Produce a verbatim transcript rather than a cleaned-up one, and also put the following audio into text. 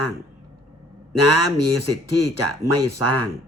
าง นะมีสิทธิ์ที่จะไม่สร้าง